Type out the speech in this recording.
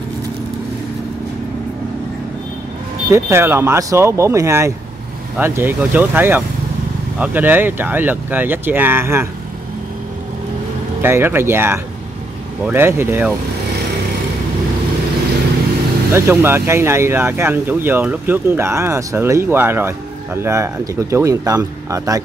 Tiếp theo là mã số 42. Đó, anh chị cô chú thấy không? Ở cái đế trải lực ZA ha. Cây rất là già, bộ đế thì đều. Nói chung là cây này là cái anh chủ vườn lúc trước cũng đã xử lý qua rồi, thành ra anh chị cô chú yên tâm. Tay.